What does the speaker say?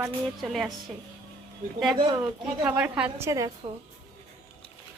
নিয়ে চলে আসছে। দেখো কি খাবার খাচ্ছে দেখো।